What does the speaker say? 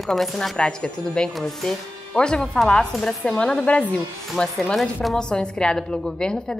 Começa na Prática, tudo bem com você? Hoje eu vou falar sobre a Semana do Brasil, uma semana de promoções criada pelo governo federal.